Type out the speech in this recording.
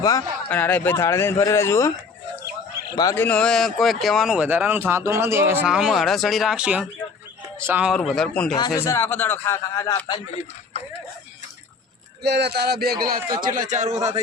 અને અરે ભાઈ, થાળે લઈને ફરી રહ્યા જુઓ. બાકીનું હવે કોઈ કહેવાનું વધારાનું થતું નથી. હવે સાહમાં હડાસડી રાખશે. સાહ વાળું વધારે કોણ ઢેસે છે? આખો દાડો ખા ખા, આ મેલી. લે, તારા બે ગ્લાસ તો કેટલા ચાર ઓછા થઈ.